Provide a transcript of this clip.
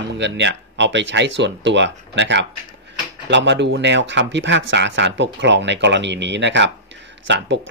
เงินเนี่ยเอาไปใช้ส่วนตัวนะครับ เรามาดูแนวคำพิพากษาศาลปกครองในกรณีนี้นะครับศาลปก